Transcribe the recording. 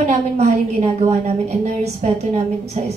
Namin mahal yung ginagawa namin and narespeto namin sa